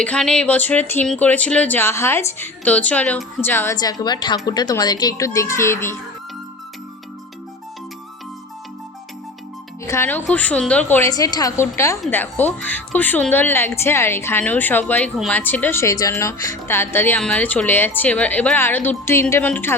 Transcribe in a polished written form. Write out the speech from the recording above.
এখানে এবছরের থিম করেছিল জাহাজ। তো চলো যাওয়া যাক, এবার ঠাকুরটা তোমাদেরকে একটু দেখিয়ে দিই। এখানেও খুব সুন্দর করেছে ঠাকুরটা, দেখো খুব সুন্দর লাগছে। আর এখানেও সবাই ঘুমাচ্ছিল, সেই জন্য তাড়াতাড়ি আমরা চলে যাচ্ছি। এবার আরও দু তিনটে মতো।